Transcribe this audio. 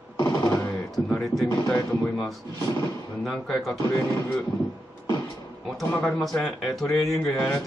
はい、慣れてみたいと思います。何回かトレーニング、もう球がありません。トレーニングやらないと。